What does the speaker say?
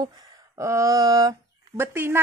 betina.